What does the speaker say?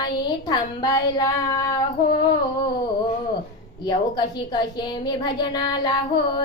नाही थांबायला हो, येऊ कशी कसे मी भजनाला हो.